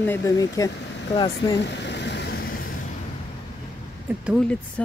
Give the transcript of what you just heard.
Домики классные. Это улица.